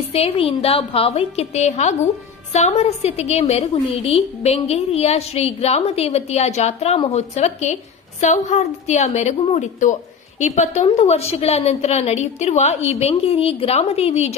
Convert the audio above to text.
ಸೇವೆಯಿಂದ ಭಾವೈಕ್ಯತೆ ಹಾಗೂ ಸಾಮರಸ್ಯತೆಗೆ ಮೆರುಗು ನೀಡಿ ಬೆಂಗೇರಿಯ ಶ್ರೀ ಗ್ರಾಮದೇವತೆಯ ಜಾತ್ರಾ ಮಹೋತ್ಸವಕ್ಕೆ ಸೌಹಾರ್ದತೆಯ ಮೆರುಗು ಮೂಡಿತ್ತು. 21 ವರ್ಷಗಳ ನಂತರ ನಡೆಯುತ್ತಿರುವ ಈ ಬೆಂಗೇರಿ ಗ್ರಾಮದೇವಿ.